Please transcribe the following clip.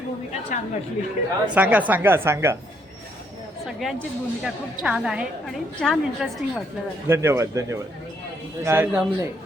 भूमिका छान वाटली. सांगा, सांगा, सांगा. सगळ्यांचीच भूमिका खूप छान आहे आणि छान इंटरेस्टिंग वाटलं जरा. धन्यवाद, धन्यवाद. प्रशांत दामले.